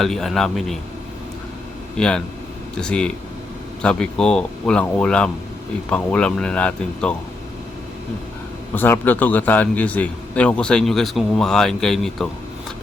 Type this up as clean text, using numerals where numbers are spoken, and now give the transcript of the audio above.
Tanghalian namin eh. Yan. Kasi sabi ko, walang ulam. Ipang-ulam na natin to. Masarap na to gataan, guys, eh. Ewan ko sa inyo, guys, kung kumakain kayo nito.